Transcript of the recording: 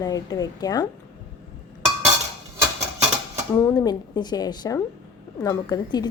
ആയിട്ട് വെക്കാം. 3 മിനിറ്റിന് ശേഷം നമുക്കത് തിരിച്ച്.